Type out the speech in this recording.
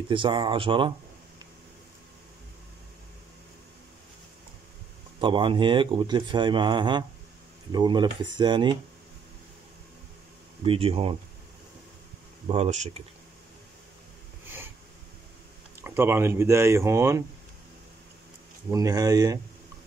9 10. طبعا هيك، وبتلف هاي معاها اللي هو الملف الثاني بيجي هون بهذا الشكل. طبعا البداية هون والنهاية.